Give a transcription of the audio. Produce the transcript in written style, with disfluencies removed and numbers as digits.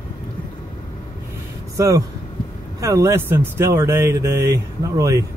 So, had a less than stellar day today. Not really.